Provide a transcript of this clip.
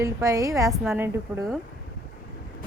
ఉల్లిపాయ వేస్తున్నానండి ఇప్పుడు.